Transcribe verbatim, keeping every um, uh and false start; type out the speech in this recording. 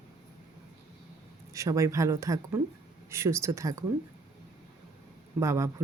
সবাই ভালো থাকুন, সুস্থ থাকুন। বাবা।